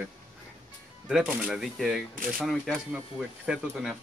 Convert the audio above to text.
Ντρέπομαι δηλαδή και αισθάνομαι και άσχημα που εκθέτω τον εαυτό.